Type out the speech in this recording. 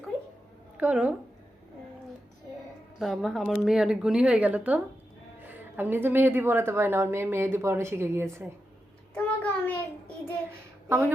করো। বাবা, আমার মেয়ে অনেক গুণী হয়ে গেল তো। আমি নিজে মেহেদি পরাতে পারি না, আমার মেয়ে মেহেদি পরানো শিখে গিয়েছে। তোমাকে আমি ঈদে আমাকে।